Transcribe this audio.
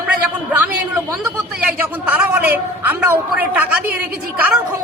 আমরা যখন গ্রামে এগুলো বন্ধ করতে যাই, যখন তারা বলে আমরা ওপরে টাকা দিয়ে রেখেছি, কারোর ক্ষমতা।